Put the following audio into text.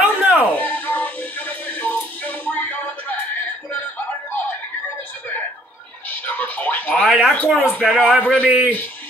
No. All right, that corner was better. All right, we're going to be.